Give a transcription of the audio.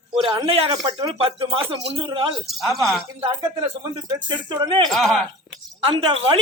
ஒரு அன்னையாகப்பட்டவள் 10 மாசம் 300 நாள் இந்த அங்கத்துல சுமந்து பெற்றெடுத்த உடனே அந்த வலி.